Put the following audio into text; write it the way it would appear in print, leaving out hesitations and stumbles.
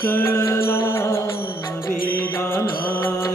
कळला वेदाना.